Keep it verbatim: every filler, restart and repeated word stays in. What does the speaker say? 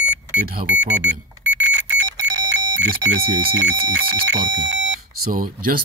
It have a problem. This place here, you see, it's, it's sparking. So just